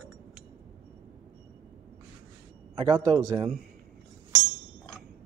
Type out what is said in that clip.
I got those in.